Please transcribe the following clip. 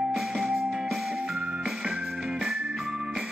(no speech)